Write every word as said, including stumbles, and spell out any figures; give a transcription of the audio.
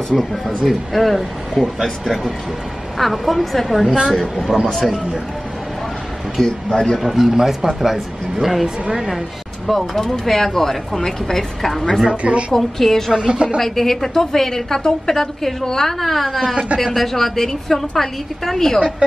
Você louco vai fazer? Ah. Cortar esse treco aqui, ó. Ah, mas como que você vai cortar? Não sei, eu vou comprar uma serrinha. Porque daria pra vir mais pra trás, entendeu? É, isso é verdade. Bom, vamos ver agora como é que vai ficar. O Marcelo colocou um queijo ali que ele vai derreter. Tô vendo, ele catou um pedaço do queijo lá na, na, dentro da geladeira, enfiou no palito e tá ali, ó.